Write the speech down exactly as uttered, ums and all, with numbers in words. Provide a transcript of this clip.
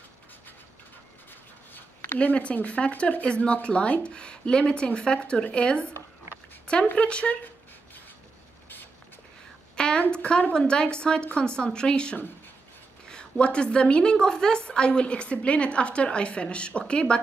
Limiting factor is not light. Limiting factor is temperature and carbon dioxide concentration. What is the meaning of this? I will explain it after I finish, okay? But